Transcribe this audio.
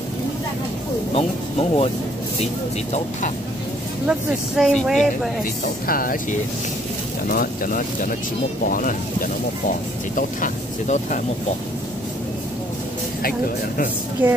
Mong hồ chỉ tấu thà. Look the same way, but chỉ tấu thà chỉ cho nó chỉ một bò nè, cho nó một bò, chỉ tấu thà một bò. Hay cửa. Scary.